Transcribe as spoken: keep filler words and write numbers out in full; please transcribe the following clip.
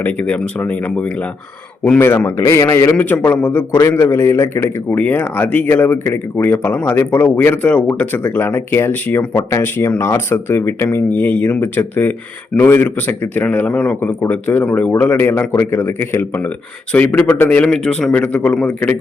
கிடைக்குது அப்படின்னு சொன்னால் நீங்கள் நம்புவீங்களா? உண்மைதான் மக்களே. ஏன்னா எலுமிச்சம்பழம் வந்து குறைந்த விலையில் கிடைக்கக்கூடிய, அதிக அளவு கிடைக்கக்கூடிய பழம். அதே போல் உயர்தர ஊட்டச்சத்துக்களான கால்சியம், பொட்டாசியம், நார்சத்து, விட்டமின் ஏ, இரும்புச்சத்து, நோய் எதிர்ப்பு சக்தி திறன் இதெல்லாமே நமக்கு வந்து கொடுத்து நம்மளுடைய உடல் எடையெல்லாம் குறைக்கிறதுக்கு ஹெல்ப் பண்ணுது. ஸோ இப்படிப்பட்ட இந்த எலுமிச்சை ஜூஸ் நம்ம எடுத்துக்கொள்ளும் போது கிடைக்கும்.